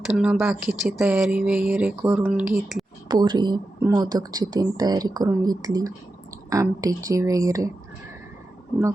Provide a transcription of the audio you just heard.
तर बाकीची तयारी वगैरे करून घेतली. पुरी मोदकची तीन तयारी करून घेतली, आमटीची वगैरे. मग.